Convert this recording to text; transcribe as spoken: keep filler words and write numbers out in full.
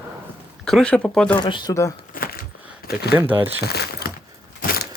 Крыша попадала аж сюди. Так, ідемо далі.